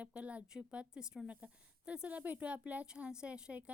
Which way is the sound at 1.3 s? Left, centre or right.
Right.